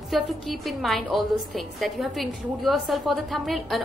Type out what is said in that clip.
So you have to keep in mind all those things, that you have to include yourself for the thumbnail and